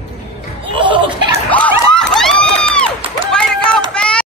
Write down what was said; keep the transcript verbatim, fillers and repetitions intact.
Way to go, Fat!